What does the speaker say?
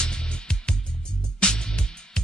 (no speech)